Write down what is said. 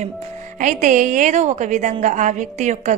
అయితే ఏదో ఒక విధంగా ఆ వ్యక్తి యొక్క